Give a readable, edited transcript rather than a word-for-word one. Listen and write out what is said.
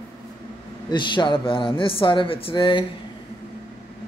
This shot of it on this side of it today.